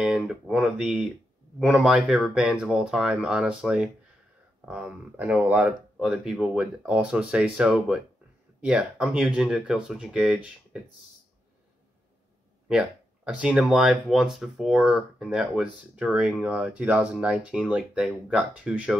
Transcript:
And one of my favorite bands of all time, honestly. I know a lot of other people would also say so, but yeah, I'm huge into Killswitch Engage. Yeah, I've seen them live once before, and that was during 2019. Like, they got two shows.